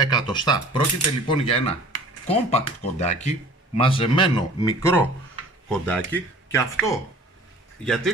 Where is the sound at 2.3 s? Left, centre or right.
Centre.